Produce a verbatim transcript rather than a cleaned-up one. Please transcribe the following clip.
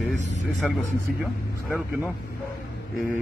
¿Es, es algo sencillo? Pues claro que no. Eh,